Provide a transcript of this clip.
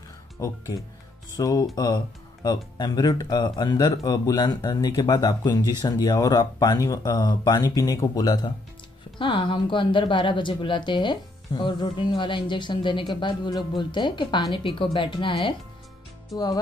Okay, सो embryo अंदर बुलाने के बाद आपको इंजेक्शन दिया और आप पानी पीने को बोला था? हाँ, हमको अंदर 12 बजे बुलाते हैं और रूटीन वाला इंजेक्शन देने के बाद वो लोग बोलते हैं कि पानी पी को बैठना है 2 आवर।